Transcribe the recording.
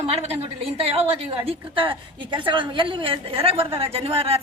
ಮಾಡ್ಬೇಕಂತ ನೋಡಿಲ್ಲ. ಇಂಥ ಯಾವ ಅಧಿಕೃತ ಈ ಕೆಲಸಗಳನ್ನು ಎಲ್ಲಿ ಎದ್ರಾಗ ಬರ್ತಾರ? ಜನಿವಾರ.